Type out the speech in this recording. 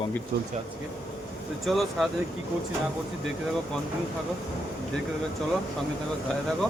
Concrete চলছে আজকে। তো চলো সারাদিনে কী করছি না করছি দেখতে থাকো, কন্টিনিউ থাকো, দেখতে থাকো, চলো সঙ্গে থাকো, সাথে থাকো।